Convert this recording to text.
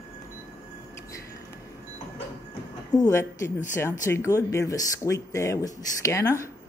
Oh, that didn't sound too good. Bit of a squeak there with the scanner.